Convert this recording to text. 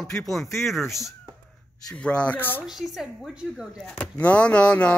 People in theaters. She rocks. No, she said, would you go down? No, no, no.